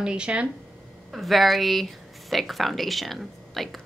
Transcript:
Foundation. Very thick foundation, like.